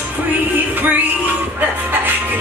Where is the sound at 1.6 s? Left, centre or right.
Right.